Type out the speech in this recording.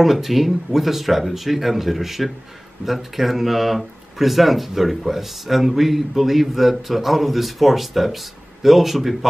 A team with a strategy and leadership that can present the requests, and we believe that out of these four steps, they all should be